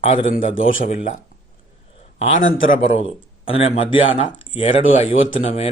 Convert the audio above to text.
ಆದ್ದರಿಂದ ದೋಷವಿಲ್ಲ. ಆನಂತರ ಬರೋದು ಅಂದರೆ ಮಧ್ಯಾಹ್ನ 2:50 ಮೇಲೆ.